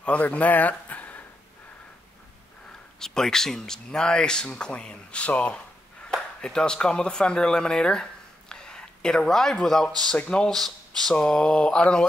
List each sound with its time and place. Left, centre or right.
0.0 s speech: centre
3.0 s speech: centre